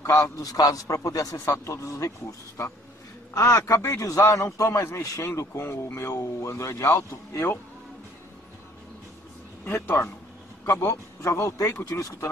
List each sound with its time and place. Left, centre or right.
0.2 s a man's voice: left
9.7 s a man's voice: left